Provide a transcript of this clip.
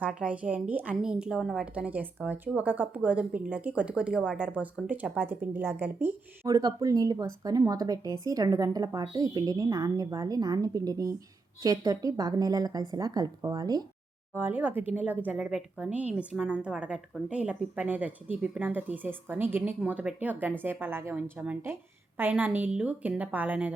Try చేయండి. అన్ని ఇంట్లో ఉన్న వాటితోనే చేసుకోవచ్చు. ఒక కప్పు గోధుమ పిండిలోకి కొద్ది కొద్దిగా వాటర్ పోసుకుంటూ చపాతీ పిండిలా కలిపి 3 కప్పులు నీళ్లు పోసుకొని మూత పెట్టేసి 2 గంటల పాటు ఈ పిండిని నాననివ్వాలి. నాని పిండిని చేత్తోటి బాగా నీళ్ళలో కలిసేలా కలుపుకోవాలి. ఒక గిన్నెలోకి జల్లెడ పెట్టుకొని ఈ మిశ్రమాన్ని అంతా వడగట్టుకుంటే ఇలా పిప్పి అనేది వచ్చింది. ఈ పిప్పినంతా తీసేసుకొని గిన్నెకి మూత పెట్టి ఒక గంట సేపు అలాగే ఉంచామంటే పైన నీళ్లు కింద పాలు అనేది.